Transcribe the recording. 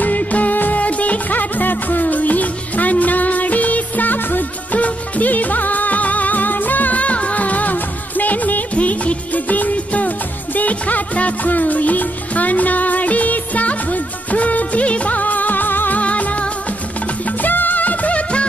तो देखा था कोई अनाड़ी सा बुद्धू दीवाना, मैंने भी एक दिन तो देखा था कोई अनाड़ी सा बुद्धू दीवाना। जादू था।